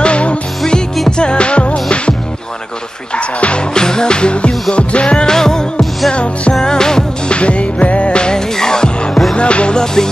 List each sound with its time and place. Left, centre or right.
0.0 s music: left
3.2 s music: left
3.7 s music: centre
5.3 s music: centre
7.3 s music: left